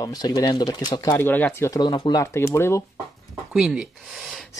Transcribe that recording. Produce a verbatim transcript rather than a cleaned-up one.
Mi sto ripetendo perché sto carico, ragazzi, ho trovato una full art che volevo. Quindi,